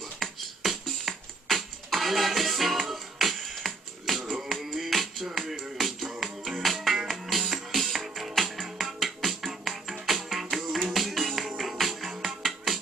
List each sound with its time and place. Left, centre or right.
0.2 s music: centre
0.6 s music: centre
12.3 s music: centre